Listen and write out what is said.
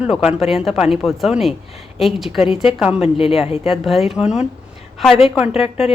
लोकांपर्यंत पाणी पोहोचवणे एक जिकरीचे काम बनलेले आहे. त्यात भर म्हणून हायवे कॉन्ट्रॅक्टर.